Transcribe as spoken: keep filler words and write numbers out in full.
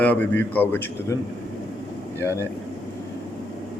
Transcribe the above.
Bayağı bir büyük kavga çıktı dün. Yani.